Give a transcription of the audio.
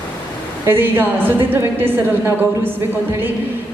ಇದೀಗ ಸುಧೀಂದ್ರ ವೆಂಕಟೇಶ್ ಸರ್ ಅವ್ರನ್ನ ಗೌರವಿಸಬೇಕು ಅಂತ ಹೇಳಿ.